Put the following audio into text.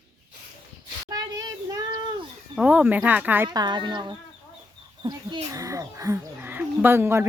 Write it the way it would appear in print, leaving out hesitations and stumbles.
สบายดีพี่น้อง โอ้แม่ค้าขายปลาพี่น้อง แม่กิ่ง เบิ่งก่อน